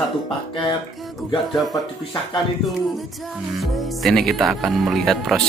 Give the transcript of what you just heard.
Satu paket, nggak dapat dipisahkan itu. Ini kita akan melihat proses.